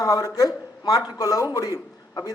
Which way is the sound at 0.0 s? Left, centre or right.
Left.